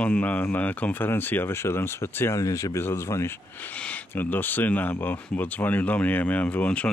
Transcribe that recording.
Na konferencji ja wyszedłem specjalnie, żeby zadzwonić do syna, bo dzwonił do mnie, ja miałem wyłączony.